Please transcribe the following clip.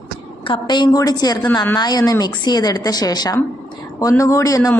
കപ്പയും കൂടി ചേർത്ത് നന്നായി ഒന്ന് മിക്സ് ചെയ്തെടുത്ത ശേഷം ഒന്നുകൂടി ഒന്ന്